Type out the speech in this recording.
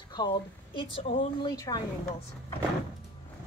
Called It's Only Triangles.